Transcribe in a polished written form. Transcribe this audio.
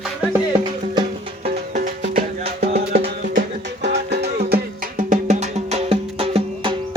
ప్రజాపాలనలో ప్రగతి బాటలో తెచ్చింది ప్రభుత్వం.